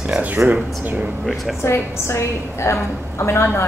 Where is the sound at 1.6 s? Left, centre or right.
Left.